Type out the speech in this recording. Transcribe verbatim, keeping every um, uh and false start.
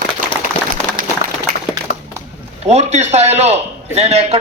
పూర్తి స్థాయిలో నేను ఎక్కడ.